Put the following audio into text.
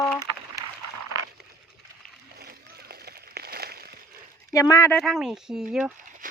อย่ามาเด้อ ทางนี้ขี้อยู่